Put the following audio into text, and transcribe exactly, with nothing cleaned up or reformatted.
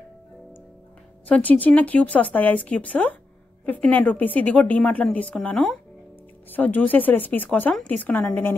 So చిన్న చిన్న cubes వస్తాయి, ice cubes, fifty nine rupees. ఇది కూడా డీమార్ట్లో తీసుకున్నాను. So juices recipes కోసం తీసుకున్నానండి నేను.